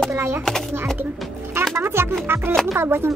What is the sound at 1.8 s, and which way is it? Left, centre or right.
Speech, right.